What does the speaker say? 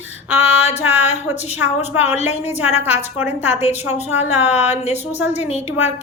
যা হচ্ছে সাহস বা অনলাইনে যারা কাজ করেন তাদের সোশ্যাল যে নেটওয়ার্ক।